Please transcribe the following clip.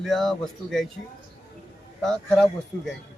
वस्तू घ्यायची का खराब वस्तू घ्यायची?